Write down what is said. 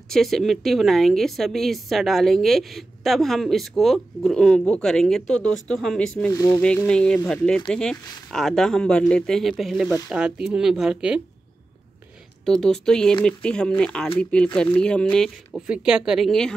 अच्छे से मिट्टी बनाएंगे, सभी हिस्सा डालेंगे, तब हम इसको वो करेंगे। तो दोस्तों हम इसमें ग्रो बैग में ये भर लेते हैं, आधा हम भर लेते हैं, पहले बताती हूँ मैं भर के। तो दोस्तों ये मिट्टी हमने आधी पील कर ली हमने, और फिर क्या करेंगे,